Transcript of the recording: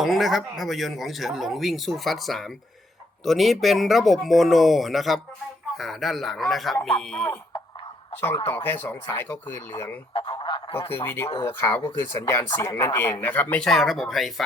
งนะครับ ภาพยนตร์ของเฉินหลงวิ่งสู้ฟัด3ตัวนี้เป็นระบบโมโนนะครับ ด้านหลังนะครับมี ช่องต่อแค่ 2 สายก็คือเหลือง ก็คือวิดีโอขาวก็คือสัญญาณเสียงนั่นเองนะครับ ไม่ใช่ระบบไฮไฟ